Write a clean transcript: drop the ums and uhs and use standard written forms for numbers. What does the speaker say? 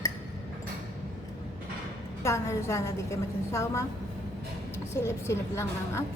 Channel, sana di kayo magsasawa. Silip-silip lang ang aking.